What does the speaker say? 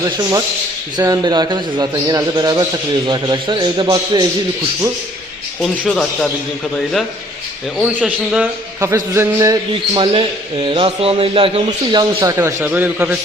Arkadaşım var. Bir seneden beri arkadaşlar zaten genelde beraber takılıyoruz arkadaşlar. Evde baktığı evcil bir kuş bu. Konuşuyordu hatta bildiğim kadarıyla. 13 yaşında kafes düzenine büyük ihtimalle rahatsız olanlar illa olmuştur. Yanlış arkadaşlar. Böyle bir kafes.